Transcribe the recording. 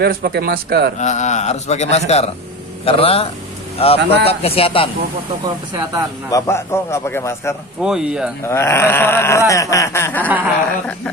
Harus pakai masker. Harus pakai masker karena protap kesehatan. Protokol kesehatan. Nah. Bapak kok nggak pakai masker? Oh iya. Suara jelas, Pak.